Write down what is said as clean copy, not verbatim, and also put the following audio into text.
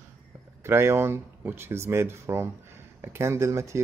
Crayon, which is made from a candle material.